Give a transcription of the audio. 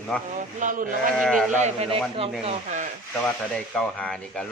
เนาะ โอ้รอลุ้นรางวัลที่หนึ่งเลย รอลุ้นรางวัลที่หนึ่ง ไปได้95 แต่ว่าถ้าได้95นี่ก็